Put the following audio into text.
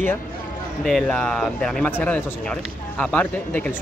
De la misma tierra de estos señores. Aparte de que el